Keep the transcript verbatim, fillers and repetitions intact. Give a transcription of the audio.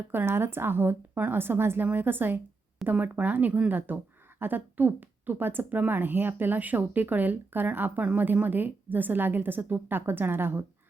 करणारच आहोत, पण असं भाजल्यामुळे कसं आहे, दमटपणा निघून जातो. आता तूप, तुपाचं प्रमाण हे आपल्याला शेवटी कळेल, कारण आपण मध्ये मध्ये जसं लागेल तसं तूप टाकत जाणार आहोत.